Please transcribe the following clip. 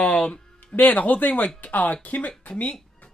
Man, the whole thing with Kimi.